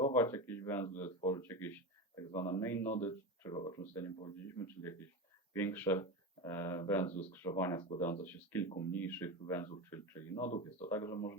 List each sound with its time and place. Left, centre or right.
0.0 s speech: centre
7.1 s speech: left
7.3 s speech: centre